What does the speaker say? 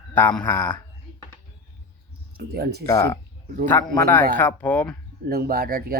ตามหา เหรียญ ก็ 10 ทักมาได้ครับผม 1 บาทรัชกาล